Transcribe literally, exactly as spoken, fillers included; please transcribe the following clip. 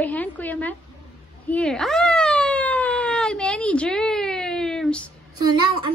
Your hand, Kuya Matt. Here. Ah! Many germs. So now I'm.